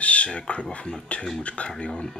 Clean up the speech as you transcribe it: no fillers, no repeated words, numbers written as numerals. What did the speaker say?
Cripper from the too much carry on.